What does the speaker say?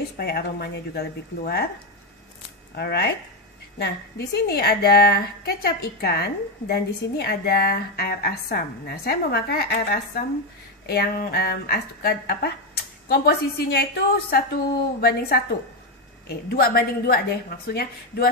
Supaya aromanya juga lebih keluar. Alright. Nah, di sini ada kecap ikan dan di sini ada air asam. Nah, saya memakai air asam yang komposisinya itu 1:1. 2:2 deh, maksudnya 2